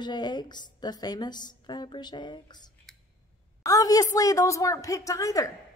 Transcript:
Eggs, the famous Fabergé eggs. Obviously, those weren't picked either.